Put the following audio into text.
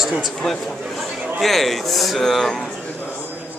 To play for? Yeah, it's.